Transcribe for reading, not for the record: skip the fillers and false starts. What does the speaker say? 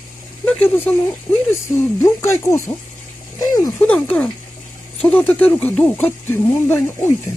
だけどそのウイルス分解酵素っていうのは普段から育ててるかどうかっていう問題において。